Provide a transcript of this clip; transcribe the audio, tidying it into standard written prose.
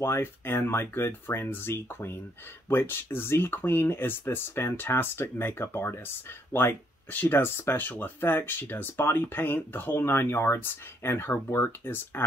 Wife and my good friend ZQueen, which ZQueen is this fantastic makeup artist. Like, she does special effects, she does body paint, the whole nine yards, and her work is